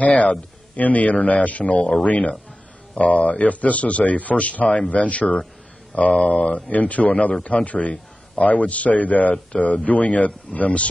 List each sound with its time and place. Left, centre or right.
0.0 s speech: left